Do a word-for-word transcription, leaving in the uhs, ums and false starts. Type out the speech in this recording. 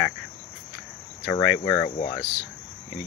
To right where it was. And